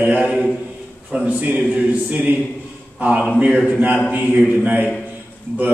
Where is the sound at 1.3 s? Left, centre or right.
Right.